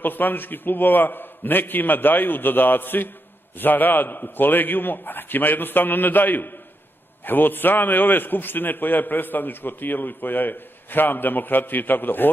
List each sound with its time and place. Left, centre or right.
0.0 s a man's voice: left